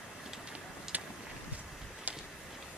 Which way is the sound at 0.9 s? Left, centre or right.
Right.